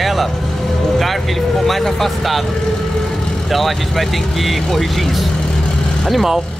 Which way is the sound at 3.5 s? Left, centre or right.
Centre.